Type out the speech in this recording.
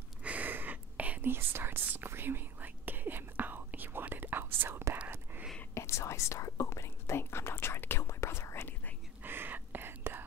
And he starts screaming, like, get him out. He wanted out so bad. And so I start opening the thing. I'm not trying to kill my brother or anything. And.